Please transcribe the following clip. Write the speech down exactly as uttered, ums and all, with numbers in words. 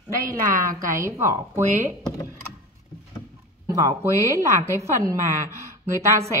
Đây là cái vỏ quế. Vỏ quế là cái phần mà người ta sẽ